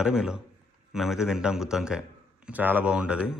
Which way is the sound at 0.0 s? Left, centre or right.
Centre.